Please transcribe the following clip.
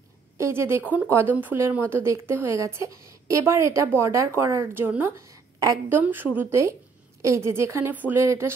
এই যে দেখুন কদম ফুলের মতো দেখতে হয়ে গেছে। এবার এটা বর্ডার করার জন্য একদম শুরুতেই এই যে যেখানে ফুলের এটা